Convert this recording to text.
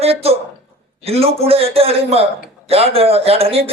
ಇತ್ತು. ಇಲ್ಲೂ ಕೂಡ ಎಡ್ಡೆ ಹಳಿ ಎರಡು ಎರಡು ಹಣಿ.